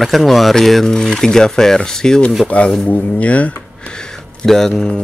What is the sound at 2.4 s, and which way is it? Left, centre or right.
Speech, left.